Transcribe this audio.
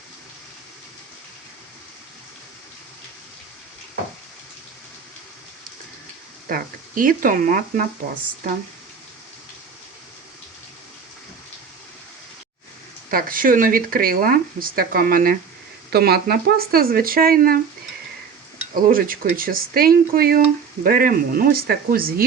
Так, і томатна паста. Так, щойно відкрила. Ось така в мене томатна паста, звичайна. Ложечкою чистенькою беремо. Ну, ось таку.